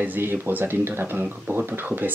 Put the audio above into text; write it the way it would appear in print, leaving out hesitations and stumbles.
আজি এই পূজা দিনটোত আপোনালোকক বহুত বহুত শুভেচ্ছা।